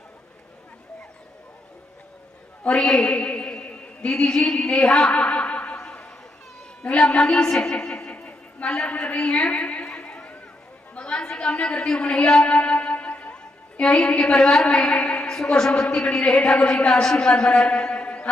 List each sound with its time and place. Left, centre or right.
2.7 s a woman's voice: centre
3.0 s a sound: left
6.8 s a woman's voice: centre
12.4 s music: left
13.9 s a woman's voice: centre